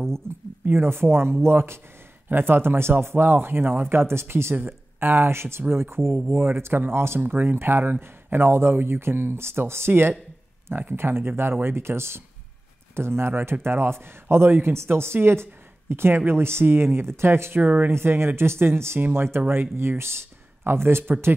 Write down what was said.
uniform look. And I thought to myself, well, you know, I've got this piece of ash. It's really cool wood. It's got an awesome grain pattern. And although you can still see it, I can kind of give that away because it doesn't matter, I took that off. Although you can still see it, you can't really see any of the texture or anything, and it just didn't seem like the right use of this particular